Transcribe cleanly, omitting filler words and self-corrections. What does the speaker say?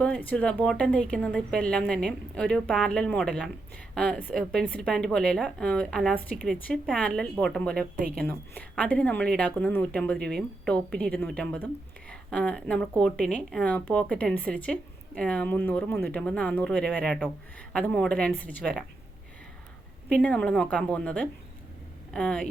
ഇപ്പോൾ ചുരിദാർ ബോട്ടം തയ്ക്കുന്നത് ഇപ്പോൾ എല്ലാം തന്നെ ഒരു പാരലൽ മോഡലാണ്. പെൻസിൽ പാൻറ്റ് പോലെയല്ല, അലാസ്റ്റിക് വെച്ച് പാരലൽ ബോട്ടം പോലെ തയ്ക്കുന്നു. അതിന് നമ്മൾ ഈടാക്കുന്നത് 150 രൂപയും ടോപ്പിന് 250-ഉം നമ്മൾ കോട്ടിന് പോക്കറ്റ് അനുസരിച്ച് 300, 350, 400 വരെ വരാം കേട്ടോ. അത് മോഡൽ അനുസരിച്ച് വരാം. പിന്നെ നമ്മൾ നോക്കാൻ പോകുന്നത്.